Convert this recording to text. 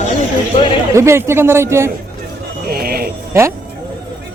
ഈ ബെൽറ്റൊക്കെ എന്താ റേറ്റ്? ഏ?